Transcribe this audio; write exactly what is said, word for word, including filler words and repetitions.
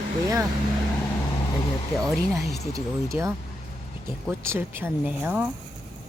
고요. 여기 옆에 어린아이들이 오히려 이렇게 꽃을 폈네요.